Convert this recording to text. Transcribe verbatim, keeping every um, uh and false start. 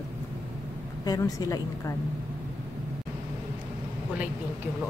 Meron sila in can. Kulay pink yung loob.